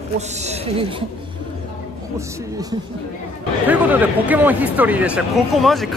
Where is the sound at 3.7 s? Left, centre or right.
Centre.